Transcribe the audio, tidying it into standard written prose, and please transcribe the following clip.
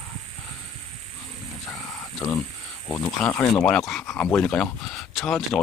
자, 저는 오늘 하늘이 너무 많이 안 보이니까요. 천천히.